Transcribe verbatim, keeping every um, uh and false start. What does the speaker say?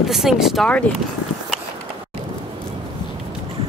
This thing started.